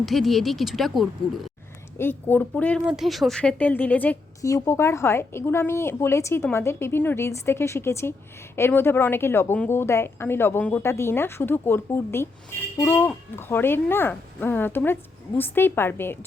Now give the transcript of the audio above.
মধ্যে দিয়ে দিই কিছুটা কর্পূর। এই কর্পূরের মধ্যে সর্ষের তেল দিলে যে কী উপকার হয় এগুলো আমি বলেছি তোমাদের, বিভিন্ন রিলস দেখে শিখেছি। এর মধ্যে আবার অনেকে লবঙ্গও দেয়, আমি লবঙ্গটা দিই না, শুধু কর্পূর দিই। পুরো ঘরের না তোমরা বুঝতেই পারবে।